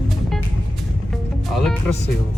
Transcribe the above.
Але красиво.